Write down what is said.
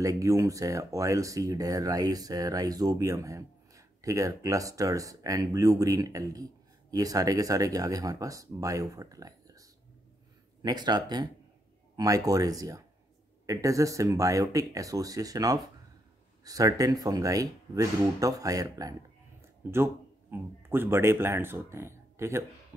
Legumes है, oil seed है, rice है, राइजोबियम है, ठीक है, clusters and blue green algae, ये सारे के सारे क्या आ गए हमारे पास, bio fertilisers. Next आते हैं mycorrhizae. It is a symbiotic association of certain fungi with root of higher plant. जो कुछ बड़े प्लांट्स होते हैं, ठीक है,